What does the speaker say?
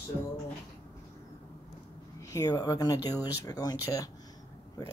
So here what we're gonna do is we're going to